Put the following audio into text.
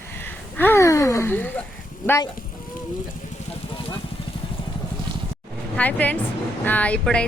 Bye. Hi friends, ఇప్పుడైతే.